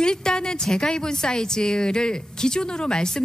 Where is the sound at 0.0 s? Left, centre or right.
Centre.